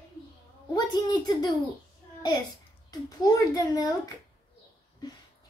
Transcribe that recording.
What you need to do is to pour the milk.